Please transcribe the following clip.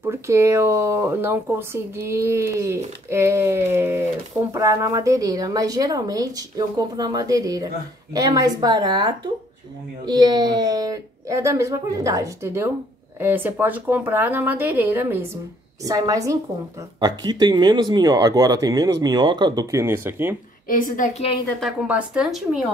Porque eu não consegui comprar na madeireira. Mas geralmente eu compro na madeireira. É mais barato e é da mesma qualidade, entendeu? Você pode comprar na madeireira mesmo. Sai mais em conta. Aqui tem menos minhoca, agora tem menos minhoca do que nesse aqui? Esse daqui ainda tá com bastante minhoca.